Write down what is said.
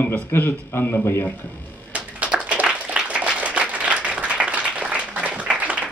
Расскажет Анна Боярко.